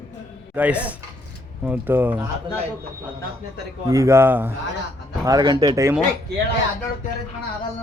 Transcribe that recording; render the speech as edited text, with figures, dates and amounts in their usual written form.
Guys, ಮತ್ತು ಈಗ 6 ಗಂಟೆ ಟೈಮು.